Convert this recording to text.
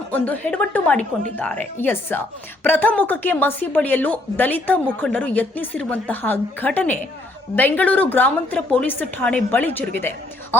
ಒಂದು ಹೆಡವಟ್ಟು ಮಾಡಿಕೊಂಡಿದ್ದಾರೆ. ಎಸ್, ಪ್ರಥಮ ಮುಖಕ್ಕೆ ಮಸಿ ಬಳಿಯಲು ದಲಿತ ಮುಖಂಡರು ಯತ್ನಿಸಿರುವಂತಹ ಘಟನೆ ಬೆಂಗಳೂರು ಗ್ರಾಮಾಂತರ ಪೊಲೀಸ್ ಠಾಣೆ ಬಳಿ ಜರುಗಿದೆ.